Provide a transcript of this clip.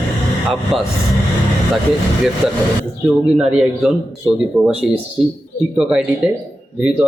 আব্বাস তাকে গ্রেপ্তার করে। ভুক্তভোগী নারী একজন সৌদি প্রবাসী স্ত্রী। টিকটক আইডিতে ধৃত।